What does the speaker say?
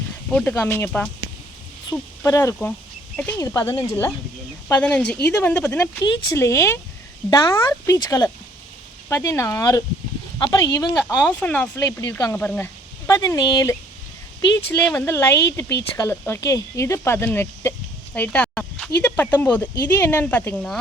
போட்டு காமிங்கப்பா, சூப்பராக இருக்கும். I think இது 15 இல்லை, 15. இது வந்து பார்த்தீங்கன்னா பீச்லேயே dark peach colour, 16. அப்புறம் இவங்க ஆஃப் அண்ட் ஆஃப்ல இப்படி இருக்காங்க பாருங்கள், 17. பீச்லேயே வந்து light peach colour. Okay, இது 18, ரைட்டா? இது 19. இது என்னன்னு பார்த்தீங்கன்னா.